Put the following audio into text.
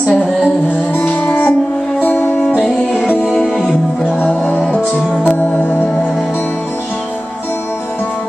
Maybe you got too much.